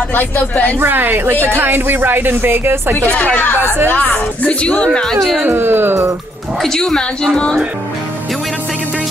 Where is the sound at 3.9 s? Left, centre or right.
Left; by 5.2 s centre.